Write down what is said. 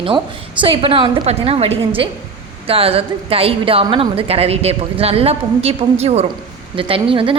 So இப்போ நான் வந்து பார்த்திங்கன்னா வடிகஞ்சி அதாவது கை விடாமல் நம்ம வந்து கிளறிட்டே இருப்போம். இது நல்லா பொங்கி பொங்கி வரும். இந்த தண்ணி வந்து.